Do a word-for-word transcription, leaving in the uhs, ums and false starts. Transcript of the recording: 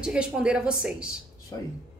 De responder a vocês. Isso aí.